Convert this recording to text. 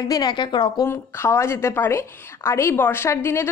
একদিন এক এক রকম খাওয়া যেতে পারে। আর এই বর্ষার দিনে তো।